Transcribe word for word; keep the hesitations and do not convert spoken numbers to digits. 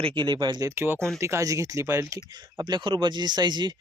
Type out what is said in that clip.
केले पाहिजेत किंवा कोणती काळजी घेतली पाहिजे की आपल्या खरबुजाची साईज ही.